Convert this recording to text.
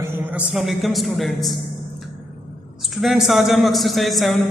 अस्सलाम वालेकुम स्टूडेंट्स। आज हम एक्सरसाइज 7।